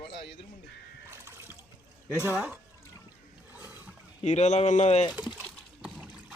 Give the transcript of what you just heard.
వేసావా? హీరోలాగా ఉన్నావే.